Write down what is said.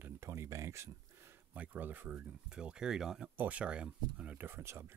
And Tony Banks and Mike Rutherford and Phil carried on. Oh, sorry, I'm on a different subject.